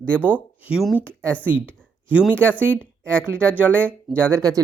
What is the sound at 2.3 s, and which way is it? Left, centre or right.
Speech, centre.